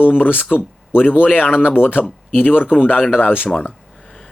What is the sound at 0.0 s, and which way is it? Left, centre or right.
Speech, left.